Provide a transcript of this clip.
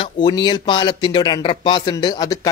ഊനിയൽ പാലത്തിന്റെ ഒരു അണ്ടർപാസ് ഉണ്ട്. അത്.